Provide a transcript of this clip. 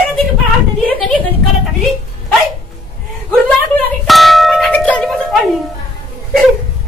दिन पढ़ाव तनी कनी कनी करत तनी। ए गुरुद्वारा गुरुद्वारा के चल बस कहीं।